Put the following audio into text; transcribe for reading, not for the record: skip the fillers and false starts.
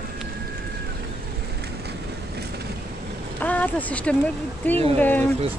Ah, das ist der Ding. Ja, der Fluss.